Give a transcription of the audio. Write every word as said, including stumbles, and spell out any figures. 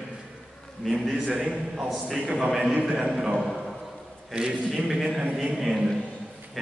Neem deze ring als teken van mijn liefde en trouw. Hij heeft geen begin en geen einde.